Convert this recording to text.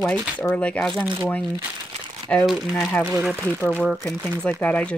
Wipes, or like as I'm going out and I have little paperwork and things like that, I just